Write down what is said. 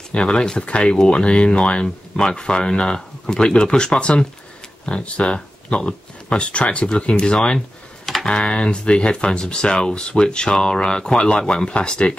You have a length of cable and an inline microphone complete with a push button. It's not the most attractive looking design. And the headphones themselves, which are quite lightweight and plastic.